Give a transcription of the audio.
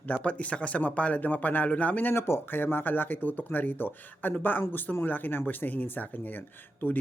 Dapat isa ka sa mapalad na mapanalo namin, ano po. Kaya mga kalaki, tutok na rito. Ano ba ang gusto mong lucky numbers na hingin sa akin ngayon? 2